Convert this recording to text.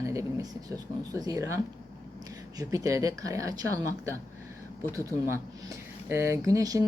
Edebilmesi söz konusu. Zira Jüpiter'e de kare açı almakta bu tutulma. Güneşin